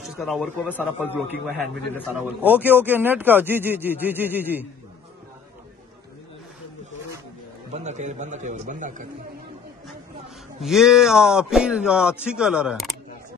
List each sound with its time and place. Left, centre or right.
0.2 s a man's voice: centre
7.7 s a man's voice: right
10.6 s a man's voice: centre